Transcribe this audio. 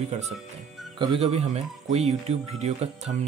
भी कर सकते हैं। कभी कभी हमें कोई यूट्यूब वीडियो का थंबनेल।